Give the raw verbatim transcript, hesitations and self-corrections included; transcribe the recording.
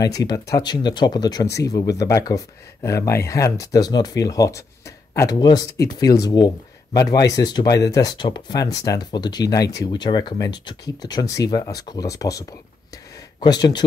ninety, but touching the top of the transceiver with the back of uh, my hand does not feel hot. At worst, it feels warm. My advice is to buy the desktop fan stand for the G ninety, which I recommend to keep the transceiver as cool as possible. Question two.